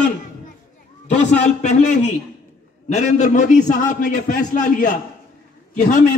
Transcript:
2 साल पहले ही नरेंद्र मोदी साहब ने यह फैसला लिया कि हम।